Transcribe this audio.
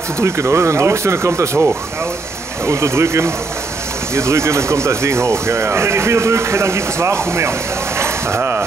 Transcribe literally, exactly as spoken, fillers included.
Zu drücken, oder? Dann drückst du und dann kommt das hoch. Unterdrücken, hier drücken, dann kommt das Ding hoch. Ja, ja. Wenn ich wieder drücke, dann gibt es Vakuum mehr. Aha.